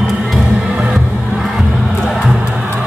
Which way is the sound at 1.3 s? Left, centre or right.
Centre.